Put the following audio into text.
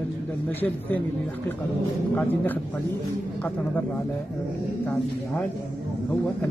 المجال الثاني اللي الحقيقة قاعدين نخدم عليه بقطع النظر على التعليم العالي هو.